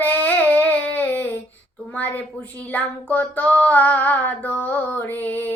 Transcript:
তোমারে পুষিলাম কত আদরে।